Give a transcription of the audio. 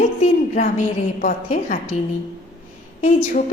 অনেকদিন গ্রামের এ পথে হাঁটিনি। এই ঝোপে।